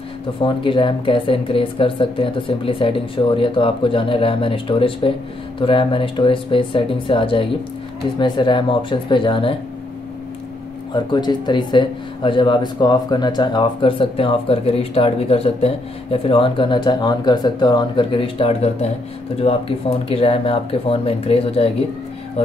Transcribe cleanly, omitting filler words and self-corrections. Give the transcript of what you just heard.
तो फ़ोन की रैम कैसे इंक्रीज़ कर सकते हैं, तो simply setting show हो रही है, तो आपको जाना है RAM and storage पे। तो RAM and storage पे सेटिंग से आ जाएगी, जिसमें से रैम ऑप्शंस पे जाना है और कुछ इस तरीके से। और जब आप इसको ऑफ़ करना चाहें ऑफ़ कर सकते हैं, ऑफ़ करके रीस्टार्ट भी कर सकते हैं, या फिर ऑन करना चाहें ऑन कर सकते हैं और ऑन करके रीस्टार्ट करते हैं तो जो आपकी फ़ोन की रैम है आपके फ़ोन में इंक्रीज़ हो जाएगी। और